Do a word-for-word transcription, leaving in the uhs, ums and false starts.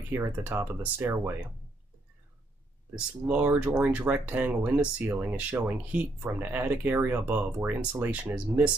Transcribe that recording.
Here at the top of the stairway. This large orange rectangle in the ceiling is showing heat from the attic area above where insulation is missing.